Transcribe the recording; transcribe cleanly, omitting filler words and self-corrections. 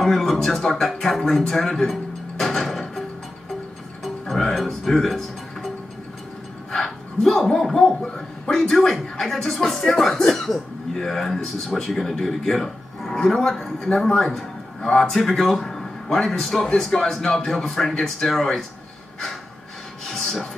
I'm gonna look just like that Kathleen Turner dude. All right, let's do this. Whoa, whoa, whoa! What are you doing? I just want steroids. Yeah, and this is what you're gonna do to get them. You know what? Never mind. Ah, typical. Won't even stop this guy's knob to help a friend get steroids. He's selfish.